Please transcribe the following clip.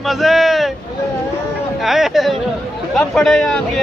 مزے۔ آئے، سب پھڑے جان گے۔